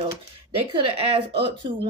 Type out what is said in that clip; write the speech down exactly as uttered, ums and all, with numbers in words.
They could have asked up to.